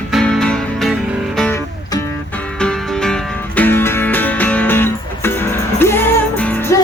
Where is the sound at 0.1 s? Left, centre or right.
Centre.